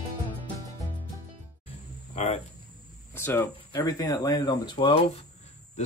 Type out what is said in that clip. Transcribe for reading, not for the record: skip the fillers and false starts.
All right, so everything that landed on the 12, this